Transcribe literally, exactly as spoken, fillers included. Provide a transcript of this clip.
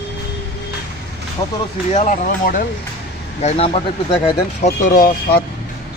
সতেরো সিরিয়াল, আঠারো মডেল। গাড়ির নাম্বারটা একটু দেখাই দেন, সতেরো সাত।